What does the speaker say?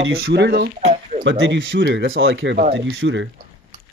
Did you shoot her though? But did you shoot her? That's all I care about. Did you shoot her?